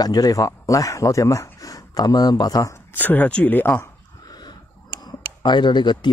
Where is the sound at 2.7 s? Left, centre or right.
Left.